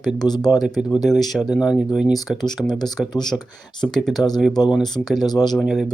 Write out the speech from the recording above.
Під бузбари, під вудилища, одинарні, двойні, з катушками, без катушок, сумки під газові балони, сумки для зважування риби.